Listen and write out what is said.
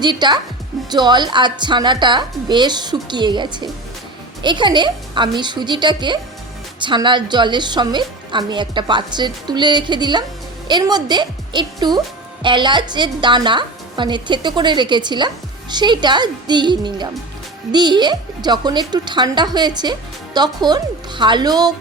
সুজিটা জল আর ছানাটা বেশ শুকিয়ে গেছে। এখানে আমি সুজিটাকে ছানার জলের সমেত আমি একটা পাত্রে তুলে রেখে দিলাম। এর মধ্যে একটু এলাচের দানা মানে থেতো করে রেখেছিলাম, সেইটা দিয়ে নিলাম। দিয়ে যখন একটু ঠান্ডা হয়েছে তখন ভালো।